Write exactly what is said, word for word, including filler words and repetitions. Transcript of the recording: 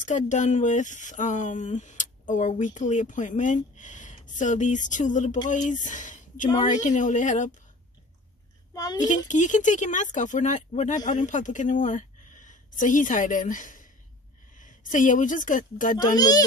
Got done with um our weekly appointment. So these two little boys, Jamari can hold their head up. Mommy? You can you can take your mask off. We're not we're not out in public anymore. So he's hiding. So yeah, we just got got done with.